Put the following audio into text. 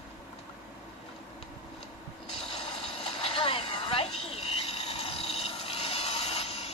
I'm right here.